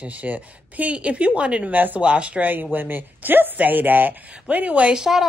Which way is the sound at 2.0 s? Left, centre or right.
Right.